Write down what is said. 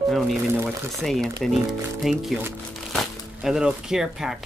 I don't even know what to say, Anthony. Thank you. A little care package.